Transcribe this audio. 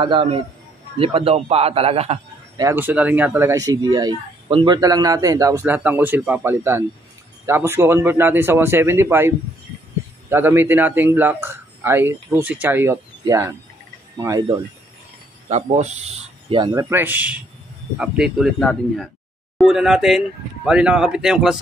Gamit, lipad daw ang paa talaga. Kaya gusto na rin nga talaga i-CDI. Convert na lang natin, tapos lahat ng oil seal papalitan. Tapos ko-convert natin sa 175, gagamitin natin block ay Rusi Chariot. Yan, mga idol. Tapos, yan, refresh. Update ulit natin yan. Una natin, bali nakakapit na yung clutch.